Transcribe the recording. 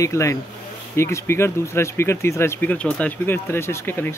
एक लाइन, एक स्पीकर, दूसरा स्पीकर, तीसरा स्पीकर, चौथा स्पीकर, इस तरह से इसके कनेक्शन।